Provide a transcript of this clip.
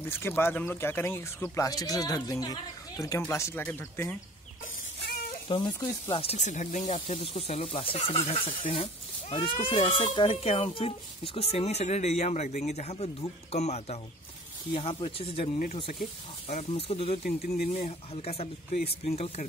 इसके बाद हम लोग क्या करेंगे, इसको प्लास्टिक से ढक देंगे। तो क्या हम प्लास्टिक ला के ढकते हैं, तो हम इसको इस प्लास्टिक से ढक देंगे। आप चाहे तो इसको सेलो प्लास्टिक से भी ढक सकते हैं। और इसको फिर ऐसे करके हम फिर इसको semi shaded area में रख देंगे जहाँ पर धूप कम आता हो, कि यहाँ पर अच्छे से जर्मिनेट हो सके। और अब हम इसको 2-2 3-3 दिन में हल्का सा इस पर स्प्रिंकल कर।